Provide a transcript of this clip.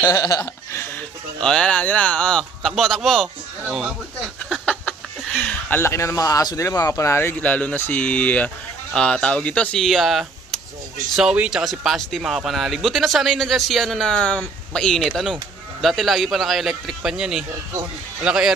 Oh, yan na, yan na. Oh, takbo, takbo. Oh. Ang laki na ng mga aso nila, mga kapanalig, lalo na si tawag dito si Zoe tsaka si Pasty, mga kapanalig. Buti na sanay na si ano na mainit, ano. Dati lagi pa naka-electric pan yan eh. Naka.